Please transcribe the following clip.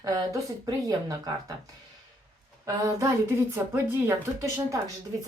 Досить приємна карта. Далі, дивіться, по діям. Тут точно так же, дивіться.